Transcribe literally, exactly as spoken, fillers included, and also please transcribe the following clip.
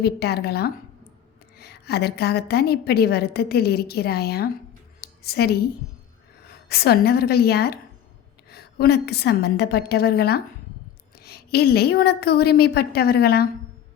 விட்டார்களா? அதற்காகத்தான் இப்படி வருத்தத்தில் இருக்கிறாயா? சரி, சொன்னவர்கள் யார்? உனக்கு சம்பந்தப்பட்டவர்களா? இல்லை உனக்கு உரிமைப்பட்டவர்களா?